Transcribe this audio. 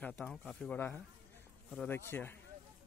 दिखाता हूँ, काफ़ी बड़ा है। और देखिए।